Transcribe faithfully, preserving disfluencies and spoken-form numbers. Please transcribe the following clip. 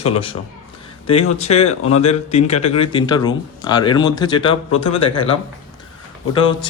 ষোলোশো। তো এই হচ্ছে ওনাদের তিন ক্যাটাগরি তিনটা রুম। আর এর মধ্যে যেটা প্রথমে দেখাইলাম ওটা হচ্ছে।